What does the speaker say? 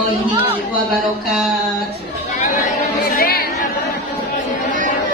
Wabarakatuh.